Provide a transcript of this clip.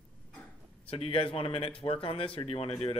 So do you guys want a minute to work on this, or do you want to do it